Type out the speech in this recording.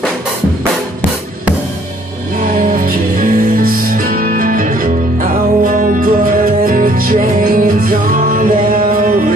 When I have kids, I won't put any chains on them.